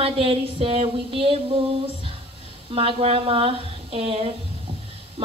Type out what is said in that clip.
My daddy said, we did lose my grandma and